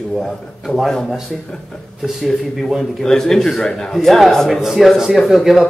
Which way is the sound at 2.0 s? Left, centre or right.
Centre.